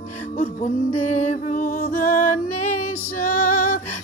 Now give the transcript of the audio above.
would one day rule the nation.